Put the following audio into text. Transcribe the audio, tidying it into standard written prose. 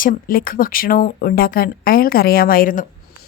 ലഘുഭക്ഷണവും ഉണ്ടാക്കാൻ അയാൾക്കറിയാമായിരുന്നു.